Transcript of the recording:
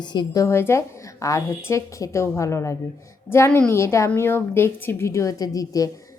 সিদ্ধ হয়ে যায় আর হচ্ছে খেতেও ভালো লাগে। জানিনি, এটা আমিও দেখছি ভিডিওতে দিতে।